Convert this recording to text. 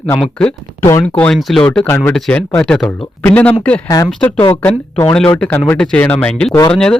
നമുക്ക് tone കോയിൻസിലോട്ട് convert ചെയ്യാൻ പറ്റത്തുള്ളൂ. പിന്നെ നമുക്ക് ഹാംസ്റ്റർ ടോക്കൺ ടോണിലോട്ട് കൺവേർട്ട് ചെയ്യണമെങ്കിൽ കുറഞ്ഞത്